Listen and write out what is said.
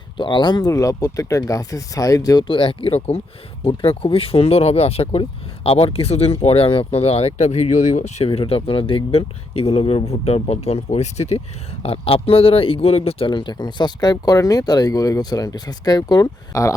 তো আলহামদুলিল্লাহ প্রত্যেকটা গাছের সাইজ যেহেতু একই রকম, ভুট্টা খুবই সুন্দর হবে আশা করি। আবার কিছুদিন পরে আমি আপনাদের আরেকটা ভিডিও দিব, সে ভিডিওটা আপনারা দেখবেন ইগল এগ্রোর ভুট্টার বর্তমান পরিস্থিতি। আর আপনারা যারা ইগল এগ্রো চ্যানেলটি এখনও সাবস্ক্রাইব করেননি, তারা ইগল এগ্রো চ্যানেলটি সাবস্ক্রাইব করুন। আর